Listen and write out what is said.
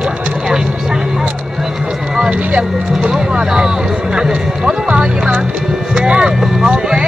哦，你讲普通话的，广东话可以吗？是。OK。